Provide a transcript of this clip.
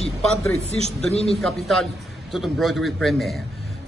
Padrejtësisht dënimin kapital të të mbrojturit prej meje.